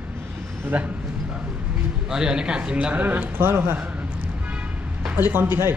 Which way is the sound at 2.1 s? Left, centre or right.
Centre.